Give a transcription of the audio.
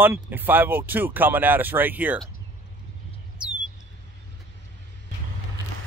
And 502 coming at us right here.